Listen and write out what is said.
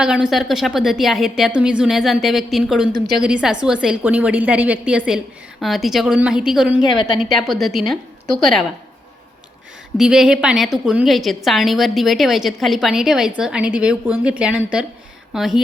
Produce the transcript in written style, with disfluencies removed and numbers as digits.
भागानुसार कशा पद्धती आहेत त्या तुम्ही जुन्या जाणत्या व्यक्तींकडून, तुमच्या घरी सासू असेल, कोणी वडीलधारी व्यक्ती असेल, तिच्याकडून माहिती करून घ्याव्यात आणि त्या पद्धतीनं तो करावा. दिवे हे पाण्यात उकळून घ्यायचे, चाळणीवर दिवे ठेवायचेत, खाली पाणी ठेवायचं आणि दिवे उकळून घेतल्यानंतर ही.